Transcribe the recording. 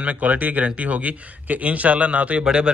में क्वालिटी की गारंटी होगी कि इंशाल्लाह ना तो ये बड़े।